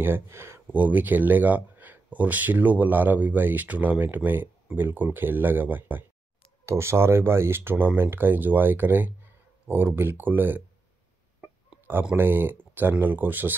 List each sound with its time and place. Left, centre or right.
0.0 s speech: right
0.7 s speech: right
6.6 s speech: right
12.2 s speech: right